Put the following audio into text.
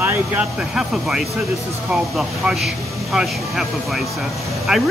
I got the Hefeweisse. This is called the Hush Hush Hefeweisse. I